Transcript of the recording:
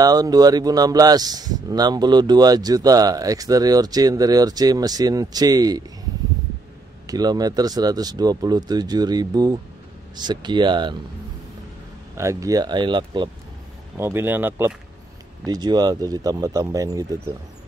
Tahun 2016, 62 juta, eksterior C, interior C, mesin C, kilometer 127.000 sekian. Agya Ayla Club, mobilnya anak klub dijual tuh, ditambah-tambahin gitu tuh.